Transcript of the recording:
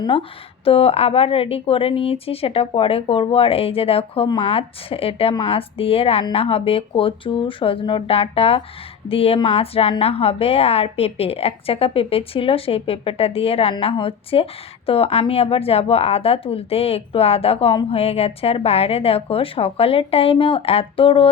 তো আবার রেডি করে নিয়েছি, সেটা পরে করব। আর এই যে দেখো মাছ, এটা মাছ দিয়ে রান্না হবে, কচু সজনোর ডাঁটা দিয়ে মাছ রান্না হবে, আর পেঁপে, এক চাকা পেঁপে ছিল, সেই পেঁপেটা দিয়ে রান্না হচ্ছে। তো আমি আবার যাব আদা তুলতে, একটু আদা কম হয়ে গেছে। আর বাইরে দেখো সকালের টাইমেও এত রোদ।